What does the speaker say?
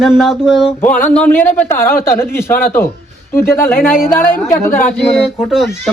એમ ના આવતું હોય તો. ભોણા નામ લે ને, પણ તારા તને જ વિશ્વાસ હતો. તું તે તાર લઈને આવી એ દાડે એમ કહેતો હતો રાતી મને. ખોટો.